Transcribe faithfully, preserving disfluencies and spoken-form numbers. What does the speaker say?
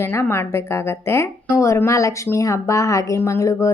ಮಾಡಬೇಕಾಗತ್ತೆ. ವರಮಹಾಲಕ್ಷ್ಮಿ ಹಬ್ಬ ಹಾಗೆ ಮಂಗಳಗೌರಿ.